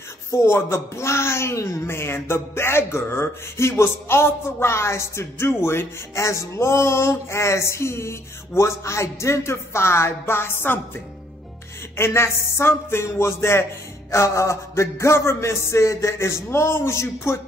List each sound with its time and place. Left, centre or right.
0.3 s speech: left
12.0 s speech: left